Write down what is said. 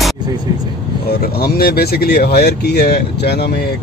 सही सही सही। और हमने बेसिकली हायर की है चाइना में।